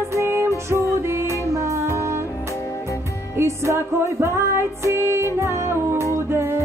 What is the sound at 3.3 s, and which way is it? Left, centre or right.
Music, right.